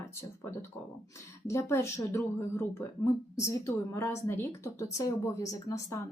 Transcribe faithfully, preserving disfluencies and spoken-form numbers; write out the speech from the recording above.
В податкову. Для першої, другої групи ми звітуємо раз на рік, тобто цей обов'язок настане.